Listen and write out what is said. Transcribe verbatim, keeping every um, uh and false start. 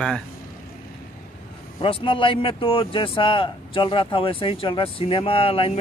है? Personal life में तो जैसा चल रहा था वैसे ही चल रहा है। सिनेमा लाइन में।